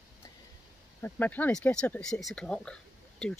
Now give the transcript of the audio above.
My plan is get up at 6 o'clock, do